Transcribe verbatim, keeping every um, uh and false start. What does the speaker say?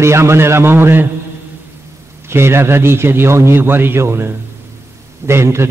Entriamo nell'amore, c'è la radice di ogni guarigione. Dentro.